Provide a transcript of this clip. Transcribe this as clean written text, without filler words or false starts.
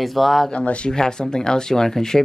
Vlog, unless you have something else you want to contribute.